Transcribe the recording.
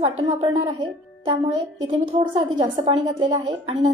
वाटण वापरणार आहे, त्यामुळे इथे मी थोडंसं आधी जास्त पाणी घातलेलं आहे आणि.